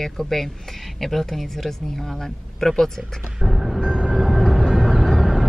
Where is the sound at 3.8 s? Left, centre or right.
Centre.